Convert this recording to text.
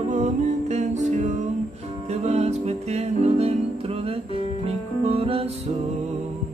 Mi tensión, te vas metiendo dentro de mi corazón.